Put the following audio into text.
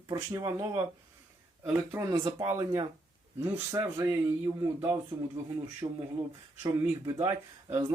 Поршнева нова, електронне запалення. Ну, все вже я йому дав, цьому двигуну, що могло, що міг би дати.